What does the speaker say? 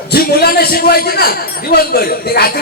जी मुलांना शिकवायची ना दिवसभर, ती रात्री.